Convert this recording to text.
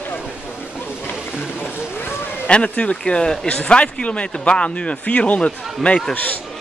En natuurlijk is de 5 kilometer baan nu een 400 meter.